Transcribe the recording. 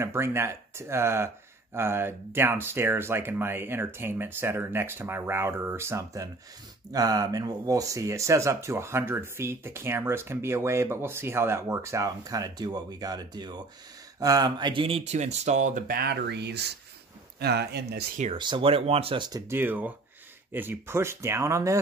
Bring that downstairs, like in my entertainment center next to my router or something. And we'll see. It says up to 100 feet the cameras can be away, but we'll see how that works out and kind of do what we got to do. I do need to install the batteries in this here. So what it wants us to do is you push down on this.